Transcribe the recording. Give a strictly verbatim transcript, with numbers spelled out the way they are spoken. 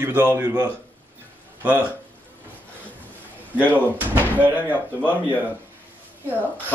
Gibi dağılıyor bak. Bak. Gel oğlum. Merhem yaptım. Var mı yaran? Yok.